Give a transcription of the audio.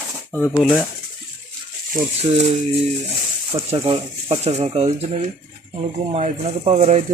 അതുപോലെ കുറച്ച് ഈ പച്ചക്കക്ക, അത് വെച്ചിട്ടുണ്ടെങ്കിൽ നമ്മൾ കുമ്മായത്തിനൊക്കെ പകരമായിട്ട്.